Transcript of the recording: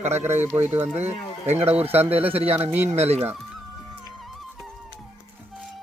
கடற்கரைக்கு போயிட்டு வந்து எங்கட ஊர் சந்தையில் சரியான மீன் மெலிவான்.